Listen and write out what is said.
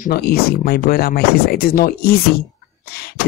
Not easy, my brother, my sister. It is not easy. It